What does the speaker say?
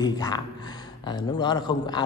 Gì cả. Lúc đó là không có.